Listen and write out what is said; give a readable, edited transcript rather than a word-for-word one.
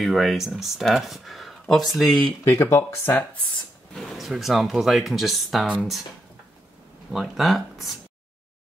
Blu-rays and stuff. Obviously, bigger box sets, for example, they can just stand like that.